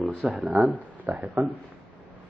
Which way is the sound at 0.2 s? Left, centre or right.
Centre.